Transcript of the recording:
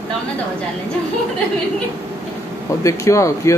ତମେ ଦବ ଚ୍ୟାଲେଞ୍ଜ, ମୁଁ ଦେବିନି। ହଉ, ଦେଖିବା ଆଉ କିଏ।